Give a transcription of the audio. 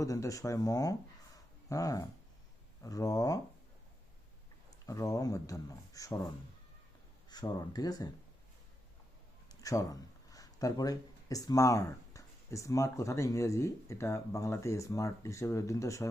দন্ত শয় ম, হ্যাঁ, র র মধ্যাহ্ন, স্মরণ, স্মরণ, ঠিক আছে, স্মরণ। তারপরে স্মার্ট, স্মার্ট কথাটা ইংরেজি, এটা বাংলাতে স্মার্ট হিসেবে দন্ত শয়।